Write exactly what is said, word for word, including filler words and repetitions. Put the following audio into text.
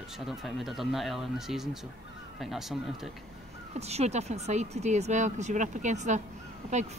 Which I don't think we'd have done that earlier in the season, so I think that's something to take. Had to show a different side today as well, because you were up against a, a big